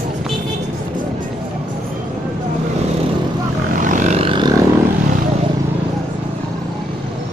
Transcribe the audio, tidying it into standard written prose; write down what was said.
(no speech)